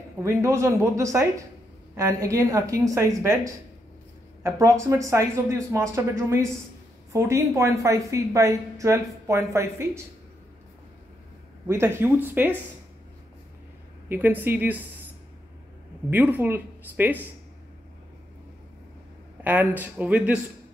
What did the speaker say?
Windows on both the side, and again a king size bed. Approximate size of this master bedroom is 14.5 feet by 12.5 feet with a huge space. You can see this beautiful space, and with this